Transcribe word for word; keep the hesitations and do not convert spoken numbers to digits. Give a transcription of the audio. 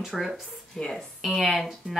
Trips. Yes. And